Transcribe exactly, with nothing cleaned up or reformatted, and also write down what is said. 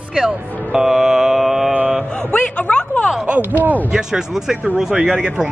Skills. Uh. Wait, a rock wall. Oh, whoa. Yes, Sharers, it looks like the rules are you gotta get from